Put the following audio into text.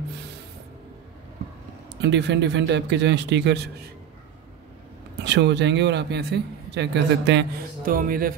Different different type के जो है स्टिकर शो हो जाएंगे और आप यहाँ से चेक कर सकते हैं। तो उम्मीद है।